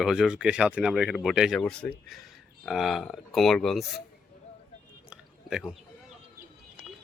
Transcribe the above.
হুজুরকে সাথে নিয়ে আমরা এখানে ভোটে এসে পড়ছি, কোমরগঞ্জ। দেখুন।